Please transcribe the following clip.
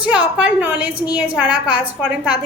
Occult knowledge নিয়ে যারা কাজ করেন তাদের।